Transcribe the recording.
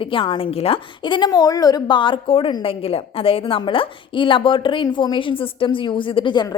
ആണെങ്കിൽ ഇതിന്റെ മുകളിലൊരു ബാർകോഡ് ഉണ്ടെങ്കിൽ, അതായത് നമ്മൾ ഈ laboratory information systems use ചെയ്തിട്ട് ജനറേറ്റ്